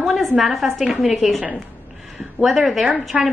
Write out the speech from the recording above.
Someone is manifesting communication. Whether they're trying to